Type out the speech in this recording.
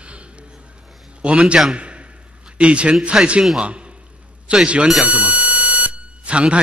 我们讲以前蔡清华最喜欢讲什么？常态。